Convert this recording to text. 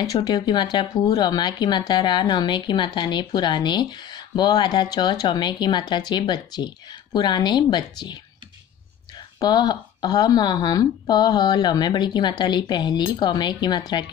छोटे की मात्रा पू, र मा की मात्रा रा, न में की मात्रा ने पुराने, ब आधा च, च में की मात्रा चे बच्चे, पुराने बच्चे। प ह म हम, प ह ल में बड़ी की मात्रा ली पहली, क में की मात्रा।